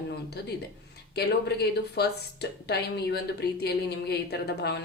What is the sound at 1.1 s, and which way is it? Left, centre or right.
Speech, left.